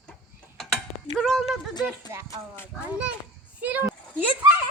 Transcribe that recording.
Dur olmadı dur. Anne sil. Yeter.